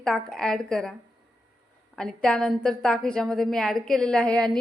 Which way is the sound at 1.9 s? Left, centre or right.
Centre.